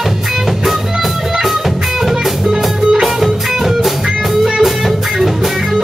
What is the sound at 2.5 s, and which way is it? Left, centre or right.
Music, centre.